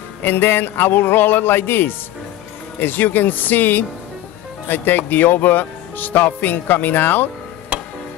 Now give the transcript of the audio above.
And then I will roll it like this. As you can see, I take the over stuffing coming out.